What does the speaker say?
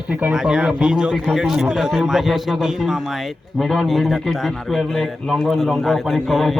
ठिकाणी पाहूया. मी जो क्रिकेट शिकलो ते माझे असे तीन मामा आहेत. Mid on, mid wicket, deep square leg, long on, long off आणि कव्हर.